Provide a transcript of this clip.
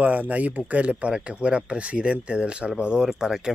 A Nayib Bukele para que fuera presidente de El Salvador, para que